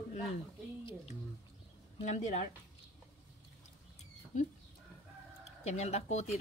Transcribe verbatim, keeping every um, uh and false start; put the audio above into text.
ញ៉ាំទៀតអត់ចាំញ៉ាំដោះគោទៀត។